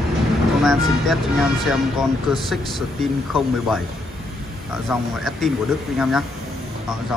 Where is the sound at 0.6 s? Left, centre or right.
Centre.